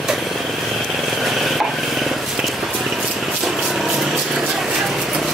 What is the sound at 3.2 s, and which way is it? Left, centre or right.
Vehicle, centre.